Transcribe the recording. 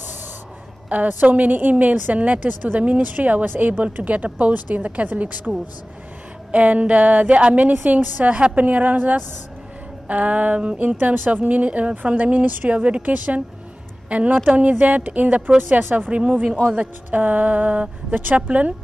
So many emails and letters to the ministry, I was able to get a post in the Catholic schools. And there are many things happening around us in terms of from the Ministry of Education. And not only that, in the process of removing all the chaplain.